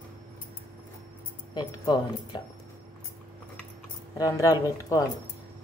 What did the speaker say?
పెట్టుకోవాలి. ఇట్లా రంధ్రాలు పెట్టుకోవాలి.